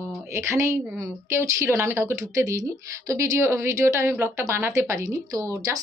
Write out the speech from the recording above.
এখানেই কেউ ছিল না, আমি কাউকে ঢুকতে দিইনি। তো ভিডিওটা আমি ব্লগটা বানাতে পারিনি, তো জাস্ট।